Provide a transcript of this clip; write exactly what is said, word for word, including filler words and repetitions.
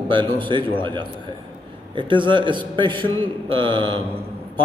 बैलों से जोड़ा जाता है। It is a special.